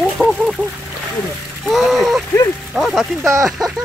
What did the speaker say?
아, 다 튄다.